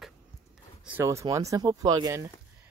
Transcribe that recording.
So with one simple plug-in,